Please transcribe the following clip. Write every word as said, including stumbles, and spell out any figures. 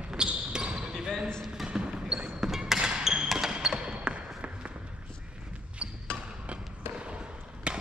Good defense.